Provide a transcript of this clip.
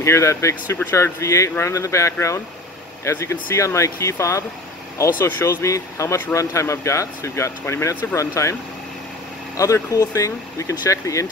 Hear that big supercharged V8 running in the background. As you can see on my key fob, also shows me how much runtime I've got. So we've got 20 minutes of runtime. Other cool thing, we can check the